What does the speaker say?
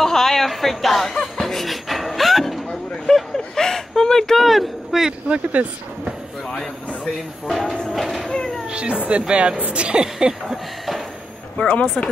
High, I'm freaked out. Oh my god. Wait, look at this. She's advanced. We're almost at the